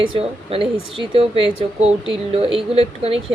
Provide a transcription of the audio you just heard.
পেয়েছো, মানে হিস্ট্রিতেও পেয়েছো, কৌটিল্য, এইগুলো একটুখানি।